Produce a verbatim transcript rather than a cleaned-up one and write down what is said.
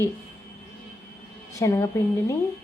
శనగపిండిని.